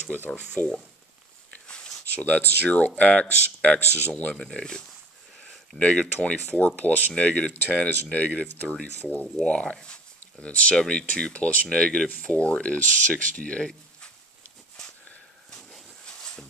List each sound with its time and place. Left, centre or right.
0.6 s speech: left
2.1 s speech: left; by 12.4 s centre
12.4 s speech: left
16.1 s a sound: centre